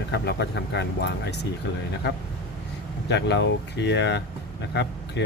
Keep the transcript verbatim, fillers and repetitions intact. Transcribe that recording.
นะครับเราก็จะทำการวาง ไอ ซี กันเลยนะครับ หลังจากเราเคลียร์นะครับเคลียร์